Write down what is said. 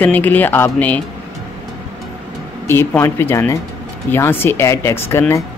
करने के लिए आपने ए पॉइंट पे जाना है, यहाँ से ऐड टेक्स्ट करना है।